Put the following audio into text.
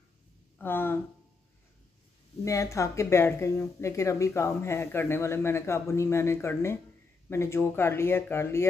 हाँ, मैं थक के बैठ गई हूँ, लेकिन अभी काम है करने वाले। मैंने कहा अब नहीं मैंने करने, मैंने जो कर लिया कर लिया।